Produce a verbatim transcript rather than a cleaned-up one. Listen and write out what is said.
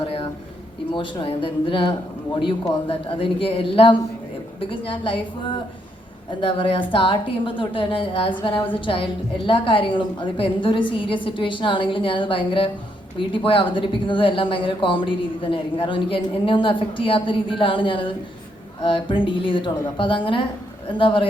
പറയുക, ഇമോഷണൽ, അതെന്തിനാ, what you call that? അതെനിക്ക് എല്ലാം, because ഞാൻ ലൈഫ്, എന്താ പറയുക, സ്റ്റാർട്ട് ചെയ്യുമ്പോൾ തൊട്ട് തന്നെ, as when I was a child, എല്ലാ കാര്യങ്ങളും, അതിപ്പോൾ എന്തൊരു സീരിയസ് സിറ്റുവേഷൻ ആണെങ്കിലും ഞാനത് ഭയങ്കര വീട്ടിൽ പോയി അവതരിപ്പിക്കുന്നത് എല്ലാം ഭയങ്കര കോമഡി രീതിയിൽ തന്നെ ആയിരിക്കും. കാരണം എനിക്ക് എൻ- എന്നെ ഒന്നും എഫക്റ്റ് ചെയ്യാത്ത രീതിയിലാണ് ഞാനത് എപ്പോഴും ഡീൽ ചെയ്തിട്ടുള്ളത്. അപ്പോൾ അതങ്ങനെ, എന്താ പറയുക.